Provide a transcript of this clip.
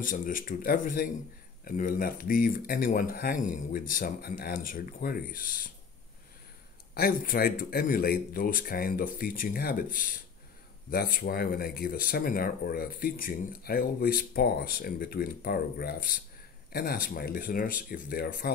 Understood everything and will not leave anyone hanging with some unanswered queries. I've tried to emulate those kind of teaching habits. That's why when I give a seminar or a teaching, I always pause in between paragraphs and ask my listeners if they are following.